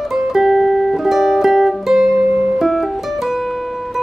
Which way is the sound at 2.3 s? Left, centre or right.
Right.